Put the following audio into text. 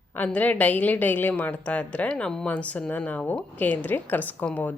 ಅಂದರೆ daily daily ಮಾಡ್ತಾಯಿದ್ರೆ ನಮ್ಮ ಮನಸ್ಸನ್ನು ನಾವು ಕೇಂದ್ರೀಕರಿಸ್ಕೊಬೋದು.